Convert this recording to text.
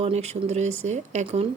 অনেক সুন্দর হয়েছে। এখন।